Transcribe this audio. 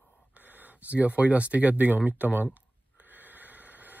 Sizga foydasi tegadi degan umiddaman.